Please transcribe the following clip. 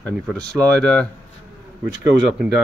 And you've got a slider which goes up and down.